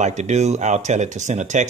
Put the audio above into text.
Like to do, I'll tell it to send a text.